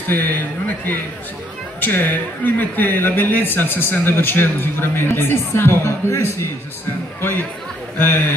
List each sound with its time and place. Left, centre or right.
0.1 s speech: left